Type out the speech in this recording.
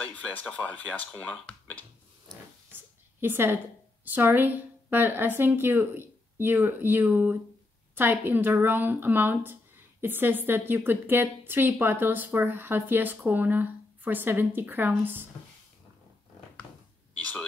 Tre flasker for 70 kroner, men He said, "Sorry, but I think you type in the wrong amount. It says that you could get three bottles for 70 kroner, for 70 crowns." De slået.